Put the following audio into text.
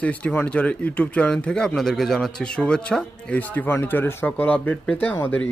HT ফার্নিচারের YouTube channel থেকে আপনাদেরকে জানাচ্ছি শুভেচ্ছা। এইচটি ফার্নিচারের সকল আপডেট পেতে আমাদের।